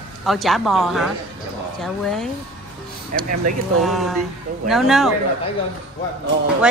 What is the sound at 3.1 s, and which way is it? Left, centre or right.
Speech, right.